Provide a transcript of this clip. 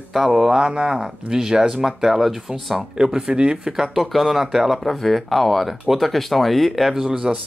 Tá lá na 20ª tela de função. Eu preferi ficar tocando na tela para ver a hora. Outra questão aí é a visualização.